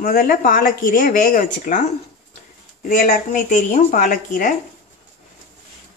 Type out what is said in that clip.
முதல்ல பாலக்கீரையை வேக வச்சுக்கலாம். இது எல்லாருக்குமே தெரியும் பாலக்கீரை.